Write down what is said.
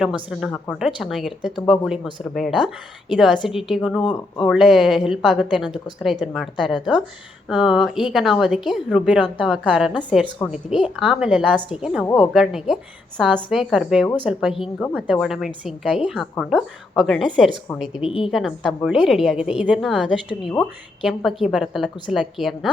ಮೊಸರನ್ನ ಹಾಕ್ಕೊಂಡ್ರೆ ಚೆನ್ನಾಗಿರುತ್ತೆ. ತುಂಬ ಹುಳಿ ಮೊಸರು ಬೇಡ. ಇದು ಅಸಿಡಿಟಿಗೂ ಒಳ್ಳೆ ಹೆಲ್ಪ್ ಆಗುತ್ತೆ ಅನ್ನೋದಕ್ಕೋಸ್ಕರ ಇದನ್ನು ಮಾಡ್ತಾ ಇರೋದು. ಈಗ ನಾವು ಅದಕ್ಕೆ ರುಬ್ಬಿರೋಂಥ ಖಾರನ ಸೇರಿಸ್ಕೊಂಡಿದ್ವಿ. ಆಮೇಲೆ ಲಾಸ್ಟಿಗೆ ನಾವು ಒಗ್ಗರಣೆಗೆ ಸಾಸಿವೆ, ಕರಿಬೇವು, ಸ್ವಲ್ಪ ಹಿಂಗು ಮತ್ತು ಒಣಮೆಣಸಿನ್ಕಾಯಿ ಹಾಕ್ಕೊಂಡು ಒಗ್ಗರಣೆ ಸೇರಿಸ್ಕೊಂಡಿದ್ದೀವಿ. ಈಗ ನಮ್ಮ ತಂಬುಳಿ ರೆಡಿಯಾಗಿದೆ. ಇದನ್ನು ಆದಷ್ಟು ನೀವು ಕೆಂಪಕ್ಕಿ ಬರುತ್ತಲ್ಲ, ಕುಸಲಕ್ಕಿಯನ್ನು.